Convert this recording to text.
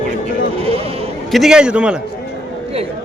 किती घ्यायचे तुम्हाला?